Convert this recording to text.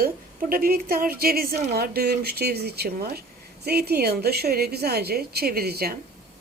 Burada bir miktar cevizim var. Dövülmüş ceviz için var. Zeytinyağını da şöyle güzelce çevireceğim.